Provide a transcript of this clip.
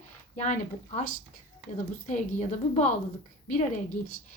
Yani bu aşk ya da bu sevgi ya da bu bağlılık, bir araya geliş.